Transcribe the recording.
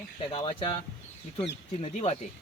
त्या गावाच्या इथून जी नदी वाहते.